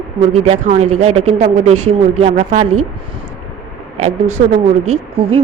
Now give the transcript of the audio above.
মুরগি দিয়ে খাওয়ানোর লিগা। এটা কিন্তু আমাকে দেশি মুরগি, আমরা পালি, একদম ছোটো মুরগি, খুবই।